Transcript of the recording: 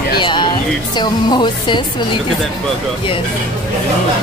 Yeah. So Moses will eat Look at that burger. Yes.